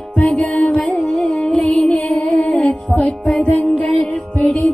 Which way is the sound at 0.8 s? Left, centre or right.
Centre.